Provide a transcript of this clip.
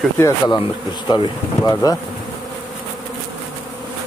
Kötü yakalandık biz tabii bu arada.